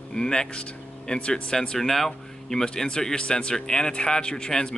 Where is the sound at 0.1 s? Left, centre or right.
Centre.